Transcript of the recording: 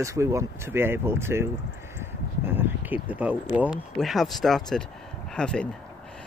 We want to be able to keep the boat warm. We have started having